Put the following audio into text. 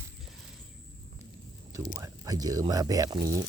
ดูฮะเพเยอมาแบบนี้